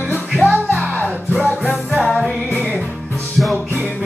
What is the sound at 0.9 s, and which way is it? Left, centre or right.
Music, left.